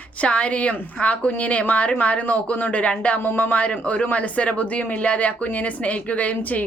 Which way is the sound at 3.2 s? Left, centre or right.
Left.